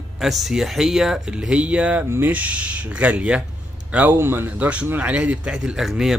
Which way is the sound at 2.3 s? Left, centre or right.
Centre.